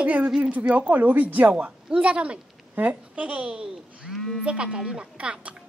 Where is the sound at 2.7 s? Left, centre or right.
Right.